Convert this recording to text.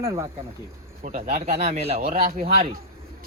વાત કરવાનો છે. ખોટા ઝાટકા ના મેલા, હોર રાખવી હારી.